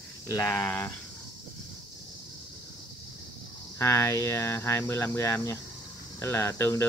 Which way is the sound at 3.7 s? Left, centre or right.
Centre.